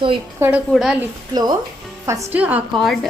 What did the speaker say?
So ఇక్కడ కూడా లిఫ్ట్లో ఫస్ట్ ఆ కార్డ్.